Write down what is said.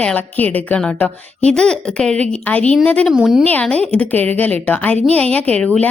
ഇളക്കി എടുക്കണം കേട്ടോ. ഇത് കഴുകി അരിയുന്നതിന് മുന്നെയാണ് ഇത് കഴുകൽ കേട്ടോ. അരിഞ്ഞു കഴിഞ്ഞാൽ കഴുകൂല.